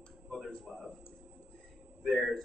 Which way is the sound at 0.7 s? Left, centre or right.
Centre.